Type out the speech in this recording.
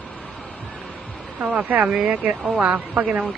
Oˇ a hpehˇ a mi oˇ a hpaˇ geh na.